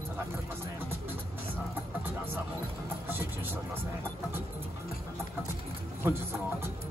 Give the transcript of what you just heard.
上がっておりますね。さあ、ダンサーも集中しておりますね。本日の。